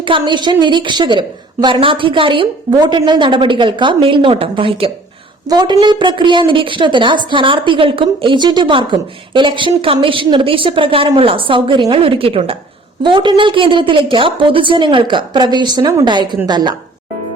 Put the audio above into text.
Commission നിരീക്ഷകരും വരണാധികാരിയും വോട്ടെണ്ണൽ നടപടികൾക്ക് മേൽനോട്ടം വഹിക്കും. വോട്ടെണ്ണൽ പ്രക്രിയ നിരീക്ഷണത്തിന് സ്ഥാനാർത്ഥികൾക്കും ഏജന്റുമാർക്കും ഇലക്ഷൻ കമ്മീഷൻ നിർദ്ദേശപ്രകാരമുള്ള സൌകര്യങ്ങൾ ഒരുക്കിയിട്ടുണ്ട്. വോട്ടെണ്ണൽ കേന്ദ്രത്തിലേക്ക് പൊതുജനങ്ങൾക്ക് പ്രവേശനം ഉണ്ടായിരിക്കുന്നതല്ല.